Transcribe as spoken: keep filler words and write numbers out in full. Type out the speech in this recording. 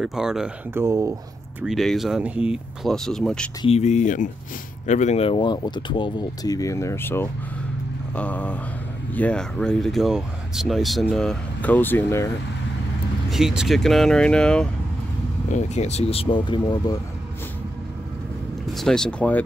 Power to go three days on heat, plus as much T V and everything that I want with the twelve volt T V in there. So, uh, yeah, ready to go. It's nice and uh, cozy in there. Heat's kicking on right now. I can't see the smoke anymore, but it's nice and quiet.